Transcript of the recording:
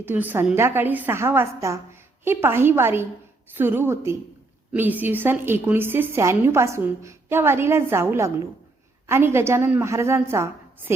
इथून संध्याकाळी 6 वाजता ही पायी वारी सुरू होते. मी इसवी सन 1996पासून या वारीला जाऊ लागलो आणि गजानन महाराजांचा.